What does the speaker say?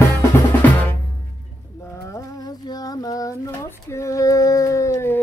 Las llamas nos.